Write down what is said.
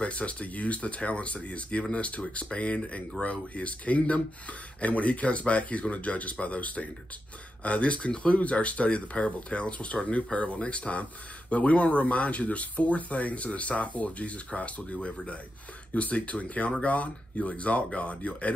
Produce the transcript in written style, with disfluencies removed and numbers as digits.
Expects us to use the talents that he has given us to expand and grow his kingdom. And when he comes back, he's going to judge us by those standards. This concludes our study of the parable of talents. We'll start a new parable next time. But we want to remind you there's four things a disciple of Jesus Christ will do every day. You'll seek to encounter God, you'll exalt God, you'll edify